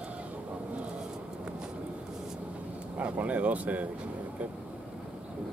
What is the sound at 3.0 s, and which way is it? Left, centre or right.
Speech, right.